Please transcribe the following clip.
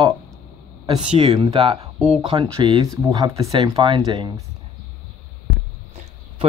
Assume that all countries will have the same findings. For